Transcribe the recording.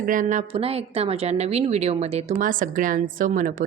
सगळ्यांना पुन्हा एकदा माझ्या नवीन व्हिडिओमध्ये तुम्हा सगळ्यांचं मनपूर्वक.